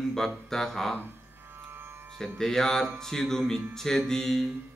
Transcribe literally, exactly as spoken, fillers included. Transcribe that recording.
ഭക്തഃ ശ്രദ്ധയാർച്ചിതുമിച്ഛതി.